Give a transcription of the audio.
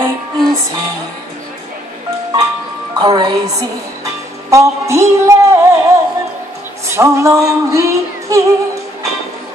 Crazy, crazy for feeling so lonely.